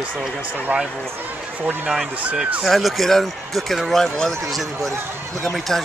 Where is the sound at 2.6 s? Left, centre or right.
Centre.